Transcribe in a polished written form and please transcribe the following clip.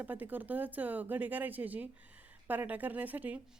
चपाती करतो ह्याच घडी करायची ह्याची पराठा करण्यासाठी.